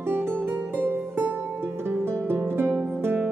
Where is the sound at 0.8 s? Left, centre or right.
Right.